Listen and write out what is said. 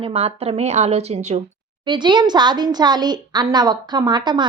మాత్రమే ఆలోచించు. విజయం సాధించాలి అన్న ఒక్క మాట.